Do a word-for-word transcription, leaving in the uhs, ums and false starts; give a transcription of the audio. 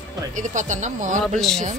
இது பார்த்தோன்னா மார்பிள்.